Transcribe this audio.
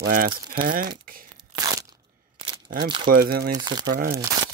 Last pack. I'm pleasantly surprised.